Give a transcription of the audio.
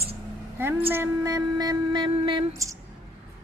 แมมแมมแมมแมมแมมแมม